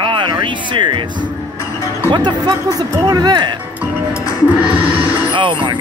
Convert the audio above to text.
God, are you serious? What the fuck was the point of that? Oh my